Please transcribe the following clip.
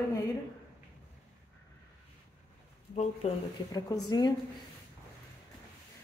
Banheiro. Voltando aqui pra cozinha.